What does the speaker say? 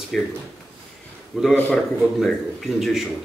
Budowa parku wodnego 50.